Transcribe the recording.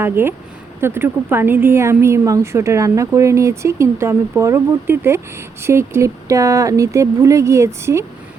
লাগে ততটুকু পানি দিয়ে আমি মাংসটা রান্না করে নিয়েছি। কিন্তু আমি পরবর্তীতে সেই ক্লিপটা নিতে ভুলে গিয়েছি।